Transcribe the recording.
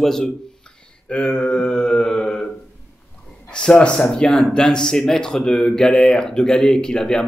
Oiseux. Ça vient d'un de ses maîtres de galets qu'il avait.